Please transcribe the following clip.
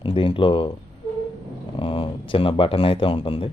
దీంట్లో చిన్న బటన్ అయితే ఉంటుంది.